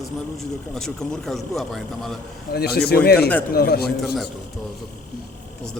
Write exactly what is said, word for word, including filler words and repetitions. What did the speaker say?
Wezmę ludzi do... Znaczy komórka już była, pamiętam, ale, ale nie Ale nie wszyscy było umieli. No internetu, nie było właśnie. internetu. To, to, pozdrawiam.